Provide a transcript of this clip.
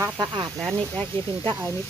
สะอาดแล้วนี่แล้วยายพินก็เอานี้